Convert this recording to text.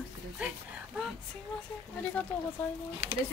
あ、すいません。ありがとうございます。